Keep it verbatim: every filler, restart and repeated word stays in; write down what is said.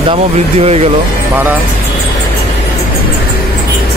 দামও বৃদ্ধি হয়ে গেল ভাড়া।